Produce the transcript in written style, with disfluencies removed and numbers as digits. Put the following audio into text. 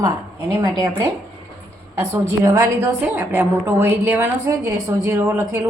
એને માટે આપણે આ સોજી રવા લીધો છે. આપણે આ મોટો હોય જ લેવાનો છે, જે સોજી રવો લખેલું.